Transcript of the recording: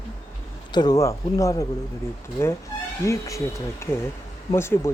ತರುವ ಹುನ್ನಾರಗಳು ನಡೆಯುತ್ತಿವೆ. ಈ ಕ್ಷೇತ್ರಕ್ಕೆ ಮಸಿ.